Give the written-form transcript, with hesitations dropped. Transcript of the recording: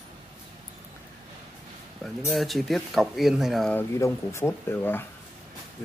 Và những chi tiết cọc yên hay là ghi đông của Ford đều.